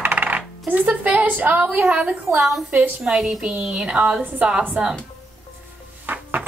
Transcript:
This is the fish. Oh, we have the clownfish Mighty Bean. Oh, this is awesome.